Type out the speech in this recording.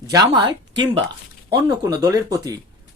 জামায়াত কিংবা অন্য কোনো দলের প্রতি।